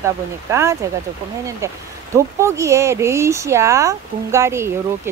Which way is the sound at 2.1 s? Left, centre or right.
Centre.